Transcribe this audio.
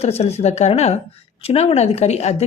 ಸಲ್ಲಿಸಿದ ಕಾರಣ ಚುನಾವಣಾಧಿಕಾರಿ.